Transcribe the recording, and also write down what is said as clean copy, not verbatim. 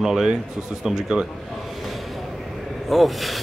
Co jste si tam říkali? No,